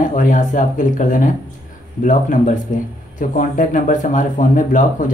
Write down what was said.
और यहाँ से आपको क्लिक कर देना है ब्लॉक नंबर्स पे, तो कॉन्टैक्ट नंबर्स हमारे फ़ोन में ब्लॉक हो।